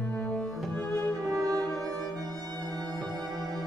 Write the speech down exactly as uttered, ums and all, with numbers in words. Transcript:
(no speech)